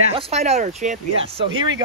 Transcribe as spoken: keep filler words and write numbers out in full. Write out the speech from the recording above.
Let's find out our champion. Yes, so here we go.